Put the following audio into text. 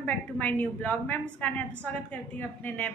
Back to my new blog. मैं मुस्कान यादव स्वागत करती हूँ अपने नए।